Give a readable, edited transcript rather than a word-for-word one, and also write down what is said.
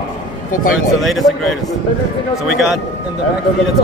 So it's the latest and greatest. So we got in the back seat, it's